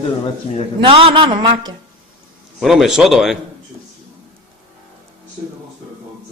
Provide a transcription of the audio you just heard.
Un attimino. No, no, non macchia. Ma no, ma è sodo, eh.